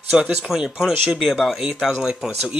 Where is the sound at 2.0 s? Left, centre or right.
Centre.